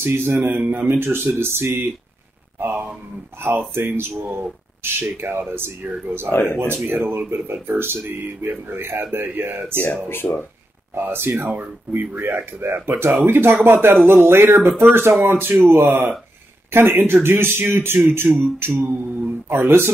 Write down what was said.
Season, and I'm interested to see how things will shake out as the year goes on. Oh, yeah, once we hit a little bit of adversity, we haven't really had that yet. Yeah, for sure. Seeing how we react to that. But we can talk about that a little later. But first, I want to kind of introduce you to our listeners.